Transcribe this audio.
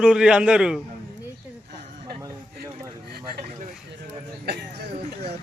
అందరూ.